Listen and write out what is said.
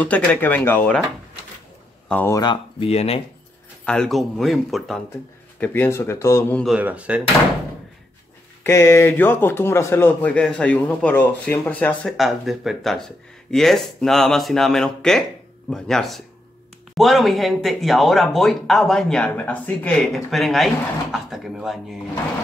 ¿Usted cree que venga ahora? Ahora viene algo muy importante que pienso que todo el mundo debe hacer. Que yo acostumbro a hacerlo después que desayuno, pero siempre se hace al despertarse. Y es nada más y nada menos que bañarse. Bueno, mi gente, y ahora voy a bañarme. Así que esperen ahí hasta que me bañe.